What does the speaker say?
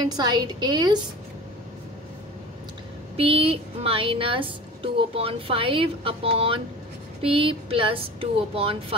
Side is p minus 2 upon 5 upon p plus 2 upon 5.